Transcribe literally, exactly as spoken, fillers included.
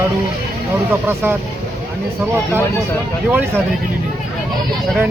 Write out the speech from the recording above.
लाडू, लाडूचा प्रसाद आणि सर्व कालपासून दिवाळी साजरी केलेली आहे सगळ्यांनी.